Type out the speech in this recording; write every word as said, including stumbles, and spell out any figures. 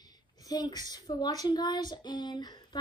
Thanks for watching, guys, and bye.